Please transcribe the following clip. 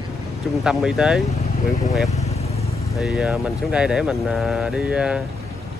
Trung tâm y tế huyện Phụng Hiệp. Thì mình xuống đây để mình đi.